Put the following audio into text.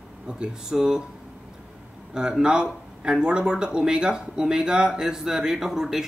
Okay, so now, and what about the omega? Omega is the rate of rotation.